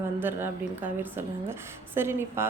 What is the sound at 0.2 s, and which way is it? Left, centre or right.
A woman's voice, centre.